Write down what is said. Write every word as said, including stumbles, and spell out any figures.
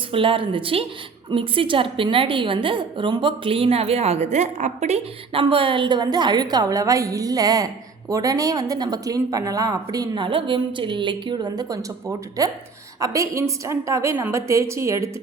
யூஸ்ஃபுல்லாக இருந்துச்சு. Mixie jar பின்னாடி வந்து ரொம்ப க்ளீனாகவே ஆகுது. அப்படி நம்ம இது வந்து அழுக்கு அவ்வளோவா இல்லை, உடனே வந்து நம்ம க்ளீன் பண்ணலாம் அப்படின்னாலும் விம் லிக்யூட் வந்து கொஞ்சம் போட்டுட்டு அப்படியே இன்ஸ்டண்ட்டாகவே நம்ம தேய்ச்சி எடுத்து.